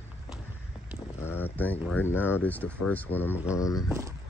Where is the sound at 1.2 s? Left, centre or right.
Centre.